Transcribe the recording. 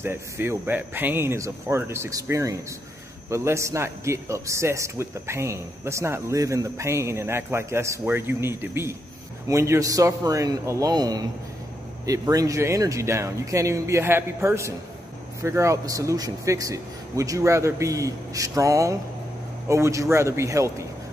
That feel bad. Pain is a part of this experience. But let's not get obsessed with the pain. Let's not live in the pain and act like that's where you need to be. When you're suffering alone, it brings your energy down. You can't even be a happy person. Figure out the solution, fix it. Would you rather be strong or would you rather be healthy?